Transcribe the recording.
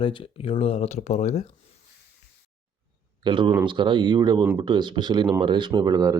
760 ರೂಪಾಯಿ ಇದೆ. ಎಲ್ರಿಗೂ ನಮಸ್ಕಾರ. ಈ ವಿಡಿಯೋ ಬಂದ್ಬಿಟ್ಟು ಎಸ್ಪೆಷಲಿ ನಮ್ಮ ರೇಷ್ಮೆ ಬೆಳೆಗಾರರಿಗೆ.